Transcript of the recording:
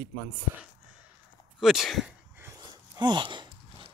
Sieht man's. Gut. Oh.